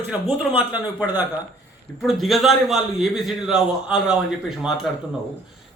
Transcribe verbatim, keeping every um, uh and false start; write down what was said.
వచ్చిన బూతులు మాట్లాడినావు ఇప్పటిదాకా. ఇప్పుడు దిగజారి వాళ్ళు ఏబిసిడీలు రావు, వాళ్ళు రావు అని చెప్పేసి మాట్లాడుతున్నావు.